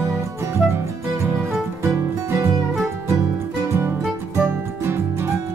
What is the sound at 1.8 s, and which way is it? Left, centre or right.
Music, right.